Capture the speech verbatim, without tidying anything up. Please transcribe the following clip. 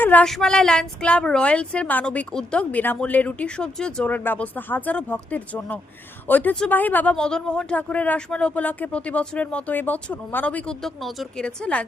রাসমেলায় Lions club রয়্যালসের মানবিক উদ্যোগ, বিনামূল্যে রুটি, সবজি ও জলের ব্যবস্থা হাজারো ভক্তের জন্য। ঐতিহ্যবাহী বাবা মদনমোহন ঠাকুরের রাসমেলা উপলক্ষে প্রতি বছরের মতো এবছরও মানবিক উদ্যোগ নজর কেড়েছে লায়ন্স।